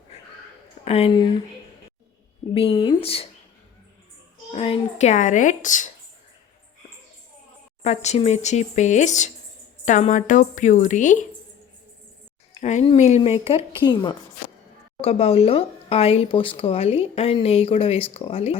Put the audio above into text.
And beans and carrots, పచ్చిమిర్చి paste, tomato puree and meal maker keema. ఒక బౌల్లో oil పోసుకోవాలి అండ్ నెయ్యి కూడా వేసుకోవాలి.